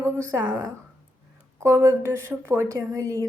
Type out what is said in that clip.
Вокзалах, коли в душу потяги лізуть.